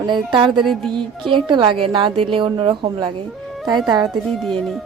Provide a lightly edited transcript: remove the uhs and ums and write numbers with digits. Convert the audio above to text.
তাড়াতাড়ি দিই, কি একটা লাগে, না দিলে অন্যরকম লাগে, তাই তাড়াতাড়ি দিয়ে নিই।